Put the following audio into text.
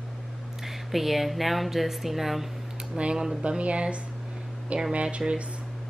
But yeah, now I'm just, you know, laying on the bummy ass air mattress.